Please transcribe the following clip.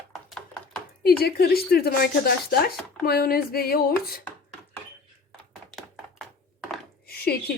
İyice karıştırdım arkadaşlar. Mayonez ve yoğurt. Şu şekilde.